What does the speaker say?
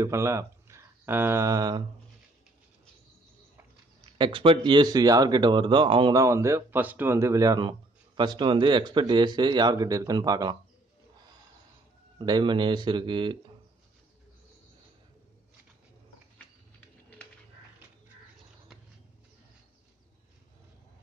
சொல்லியிருப்பேன்ல, expert ஏசு யார்கிட்ட வருதோ அவங்க தான் வந்து ஃபஸ்ட்டு வந்து விளையாடணும். ஃபஸ்ட்டு வந்து எக்ஸ்பர்ட் ஏசு யார்கிட்ட இருக்குன்னு பார்க்கலாம். டைமண்ட் ஏஸ் இருக்குது.